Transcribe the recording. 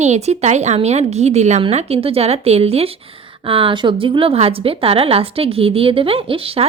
নিয়েছি, তাই আমি আর ঘি দিলাম না, কিন্তু যারা তেল দিয়ে সবজিগুলো ভাজবে তারা লাস্টে ঘি দিয়ে দেবে, এর স্বাদ।